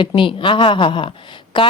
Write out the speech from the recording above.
चटणी, आहा हा हा, काय.